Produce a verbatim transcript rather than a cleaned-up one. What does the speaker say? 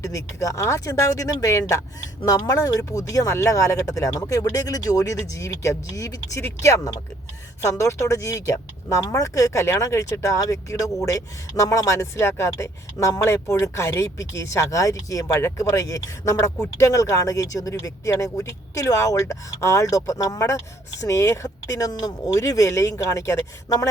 നിൽക്കുക, ആ ചിന്താഗതിയൊന്നും വേണ്ട. നമ്മൾ ഒരു പുതിയ നല്ല കാലഘട്ടത്തിലാണ്. നമുക്ക് എവിടെയെങ്കിലും ജോലി ചെയ്ത് ജീവിക്കാം, ജീവിച്ചിരിക്കാം, നമുക്ക് സന്തോഷത്തോടെ ജീവിക്കാം. നമ്മൾക്ക് കല്യാണം കഴിച്ചിട്ട് ആ വ്യക്തിയുടെ കൂടെ നമ്മളെ മനസ്സിലാക്കാത്ത, നമ്മളെപ്പോഴും കരയിപ്പിക്കുകയും ശകാരിക്കുകയും വഴക്ക് പറയുകയും നമ്മുടെ കുറ്റങ്ങൾ കാണുകയും ചെയ്യുന്നൊരു വ്യക്തിയാണെങ്കിൽ ഒരിക്കലും ആ ഓൾഡ് ആളുടെ ഒപ്പം നമ്മുടെ സ്നേഹത്തിനൊന്നും ഒരു വിലയും കാണിക്കാതെ നമ്മളെ.